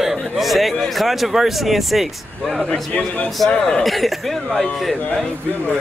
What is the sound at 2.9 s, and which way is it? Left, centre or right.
Speech, left.